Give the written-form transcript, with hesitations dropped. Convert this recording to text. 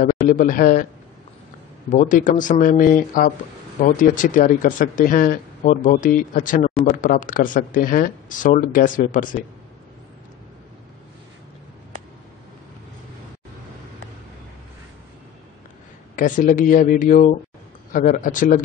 Available है। बहुत ही कम समय में आप बहुत ही अच्छी तैयारी कर सकते हैं और बहुत ही अच्छे नंबर प्राप्त कर सकते हैं solid gas vapour से। कैसी लगी यह वीडियो? अगर अच्छी लगी।